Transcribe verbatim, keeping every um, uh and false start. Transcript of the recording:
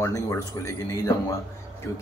Morning, but उसको लेके नहीं जाऊँगा क्योंकि।